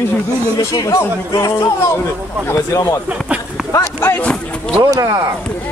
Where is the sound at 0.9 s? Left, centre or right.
Left.